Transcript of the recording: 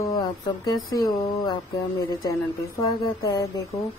आप सब कैसे हो? आपका मेरे चैनल पे स्वागत है। देखो।